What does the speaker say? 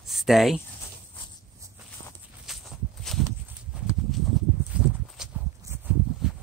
Stay.